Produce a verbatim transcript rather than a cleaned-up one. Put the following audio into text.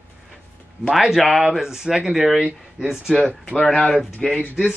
My job as a secondary is to learn how to gauge distance.